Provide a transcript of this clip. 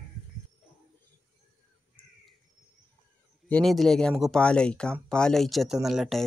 ഇനി ഇതിലേക്ക് നമുക്ക് പാലൊഴിക്കാം. പാലൊഴിച്ചെത്താൻ നല്ല ടേസ്റ്റ്.